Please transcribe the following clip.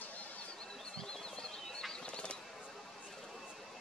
(no speech)